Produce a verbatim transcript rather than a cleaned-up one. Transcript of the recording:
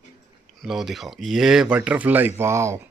लो दिखाओ, ये बटरफ्लाई, वाह।